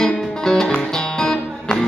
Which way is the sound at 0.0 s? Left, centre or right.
Centre.